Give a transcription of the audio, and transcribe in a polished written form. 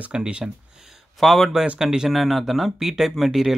Condition. Forward bias condition என்ன அர்த்தம்னா, B type material.